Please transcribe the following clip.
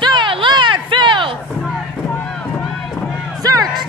The landfill! Search.